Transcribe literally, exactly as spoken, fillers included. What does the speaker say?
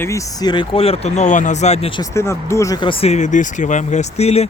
Вісь, сірий колір, тонована задня частина, дуже красиві диски в A M G стилі.